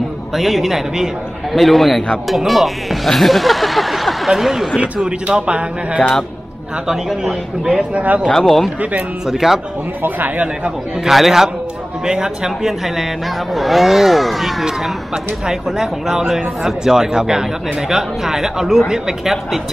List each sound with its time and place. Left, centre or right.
0.4 s a man's voice: centre
4.7 s speech: centre
7.9 s speech: right
8.3 s a man's voice: centre
9.3 s speech: centre
10.0 s speech: right
11.1 s a man's voice: centre
15.4 s speech: centre